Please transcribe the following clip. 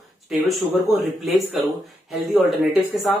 Table sugar को replace करो healthy alternatives के साथ।